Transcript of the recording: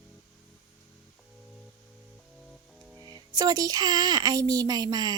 สวัสดีค่ะ ไอมีไมมา